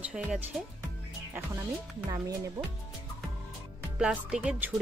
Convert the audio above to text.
হয়ে গেছে, এখন আমি নামিয়ে নেব। প্লাস্টিকের ঝুড়ি।